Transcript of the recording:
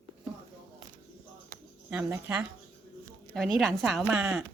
นำนะคะ วันนี้หลานสาวมา